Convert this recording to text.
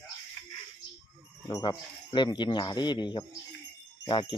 ดูครับ เล็มกินหญ้าดีดีครับ หญ้ากิน